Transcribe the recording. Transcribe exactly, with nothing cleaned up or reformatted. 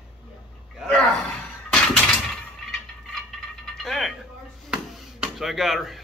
Got it. All right. So I got her.